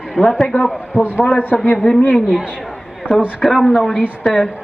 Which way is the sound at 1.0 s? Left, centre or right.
Left.